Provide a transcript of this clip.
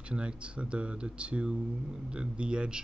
Connect the edge.